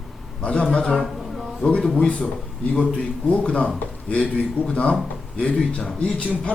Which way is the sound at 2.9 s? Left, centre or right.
Left.